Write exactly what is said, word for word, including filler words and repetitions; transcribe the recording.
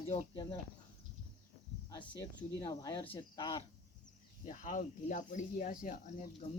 જો કેમેરા, આ શેક સુધીના વાયર છે, તાર, તે હાવ ઢીલા પડી ગયા છે અને ગમે.